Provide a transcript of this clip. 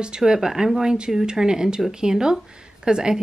To it, but I'm going to turn it into a candle because I think